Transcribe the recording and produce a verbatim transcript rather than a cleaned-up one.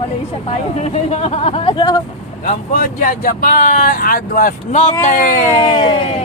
Malaysia tayo. Cambodia, Japan, Adwas Norte!